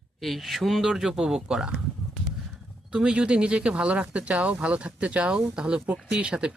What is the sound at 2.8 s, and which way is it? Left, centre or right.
Speech, centre.